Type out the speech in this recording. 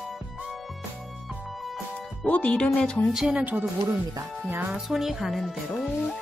꽃 이름의 정체는 저도 모릅니다. 그냥 손이 가는 대로.